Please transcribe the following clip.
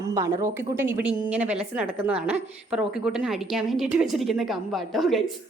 കമ്പാണ്. റോക്കിക്കുട്ടൻ ഇവിടെ ഇങ്ങനെ വിലసి നടക്കുന്നതാണ്. അപ്പോൾ റോക്കിക്കുട്ടനെ അടിക്കാൻ വേണ്ടിയിട്ട് വെച്ചിരിക്കുന്ന കമ്പാട്ടോ ഗൈസ്.